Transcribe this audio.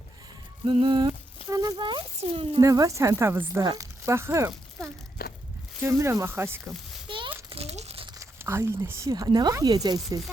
Nunu. Ana var senin. Nə var çantamızda? Baxım. Bax. Görmürəm axı aşkım. Ay nə şirin. Nə vaxt yeyəcəksiniz?